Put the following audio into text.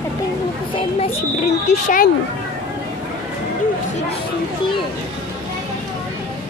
Tapi muka saya masih beruntusan. Sedih.